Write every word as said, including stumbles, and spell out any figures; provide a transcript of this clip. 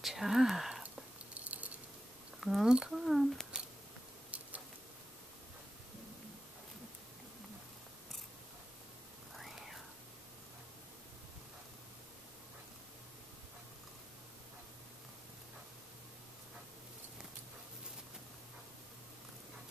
Job. No problem.